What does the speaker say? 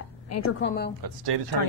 Andrew Cuomo. That's State Attorney.